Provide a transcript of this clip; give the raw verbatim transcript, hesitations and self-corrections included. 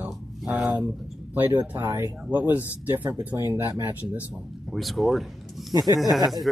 Um, played to a tie. What was different between that match and this one? We scored.